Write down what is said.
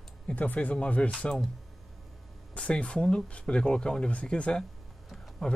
Então fez uma versão sem fundo, para você poder colocar onde você quiser. Uma